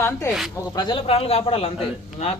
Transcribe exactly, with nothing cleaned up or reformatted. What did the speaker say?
అంతే, ఒక ప్రజల ప్రాణాలు కాపాడాలి అంతే. నాకు.